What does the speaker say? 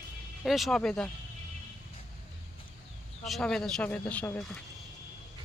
এটা সবেদা, সবেদা, সবেদা, সবেদা।